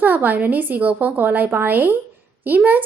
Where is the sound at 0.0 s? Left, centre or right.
Right.